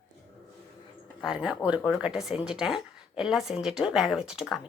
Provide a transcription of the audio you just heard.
பாருங்கள், ஒரு கொழுக்கட்டை செஞ்சுட்டேன். எல்லாம் செஞ்சுட்டு வேக வச்சுட்டு காமிக்கிறேன்.